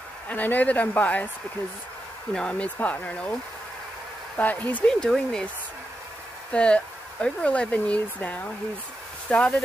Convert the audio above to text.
And I know that I'm biased because, you know, I'm his partner and all, but he's been doing this for over 11 years now. He's started